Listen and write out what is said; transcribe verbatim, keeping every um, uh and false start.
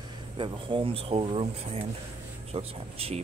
We have a Holmes whole room fan, which looks kind of cheap.